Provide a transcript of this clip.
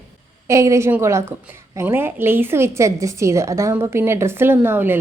ഏകദേശം കൊളാക്കും. അങ്ങനെ ലേസ് വെച്ച് അഡ്ജസ്റ്റ് ചെയ്തു. അതാകുമ്പോൾ പിന്നെ ഡ്രസ്സിലൊന്നും ആവില്ലല്ലോ.